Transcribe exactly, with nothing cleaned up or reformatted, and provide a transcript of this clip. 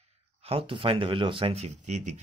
How to find the value of sine fifty degree?